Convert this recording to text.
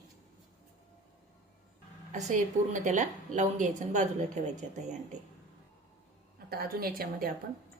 असं हे पूर्ण त्याला लावून घ्यायचं आणि बाजूला ठेवायचे आता हे अंडे. आता अजून याच्यामध्ये आपण